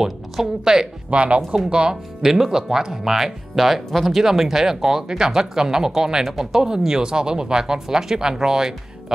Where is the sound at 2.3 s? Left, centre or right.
Centre.